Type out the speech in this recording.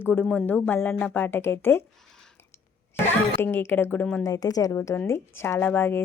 గుడి ముందు మల్లన్న పాటకైతే షూటింగ్ ఇక్కడ గుడి ముందు అయితే జరుగుతుంది. చాలా బాగా.